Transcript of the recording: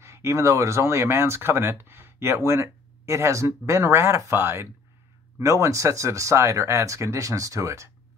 Even though it is only a man's covenant, yet when it has been ratified, no one sets it aside or adds conditions to it.